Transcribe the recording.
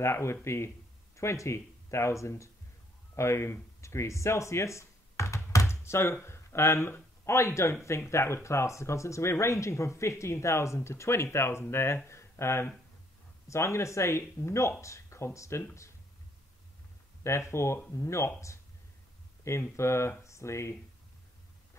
That would be 20,000 ohm degrees Celsius. So I don't think that would class as a constant. So we're ranging from 15,000 to 20,000 there. So I'm going to say not constant, therefore not inversely